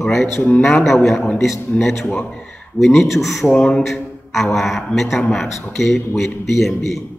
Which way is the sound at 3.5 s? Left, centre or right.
Centre.